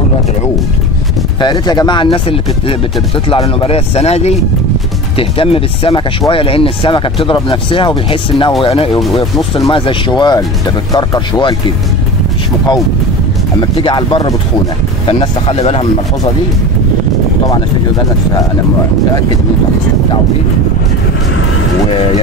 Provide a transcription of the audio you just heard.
دلوقتي العود. فيا ريت يا جماعة الناس اللي بتطلع للنوبارية السنة دي تهتم بالسمكه شوية، لأن السمكة بتضرب نفسها وبتحس انها وهي في نص الماء زي الشوال، بتكركر شوال كده، مش مقاومة. اما بتيجي على البر بتخونك، فالناس تخلي بالها من الملحوظة دي. وطبعا الفيديو ده أنا متأكد ان أنتم هتستمتعوا بيه. ويا.